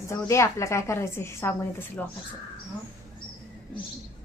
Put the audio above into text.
जाऊ दे, आपलं काय करायचंय सांगून तसं लोकांचं.